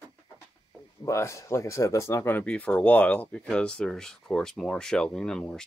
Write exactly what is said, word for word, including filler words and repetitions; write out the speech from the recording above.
But like I said, that's not gonna be for a while because there's, of course, more shelving and more